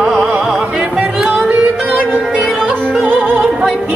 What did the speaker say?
E per la vita non ti lascio mai.